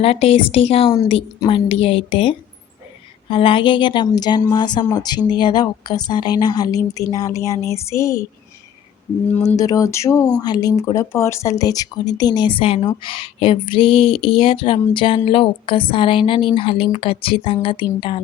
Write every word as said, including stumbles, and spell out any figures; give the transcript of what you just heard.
చాలా టేస్టీగా ఉంది మండి అయితే. అలాగే ఇక రంజాన్ మాసం వచ్చింది కదా, ఒక్కసారైనా హలీం తినాలి అనేసి ముందు రోజు హలీం కూడా పార్సల్ తెచ్చుకొని తినేసాను. ఎవ్రీ ఇయర్ రంజాన్లో ఒక్కసారైనా నేను హలీం ఖచ్చితంగా తింటాను.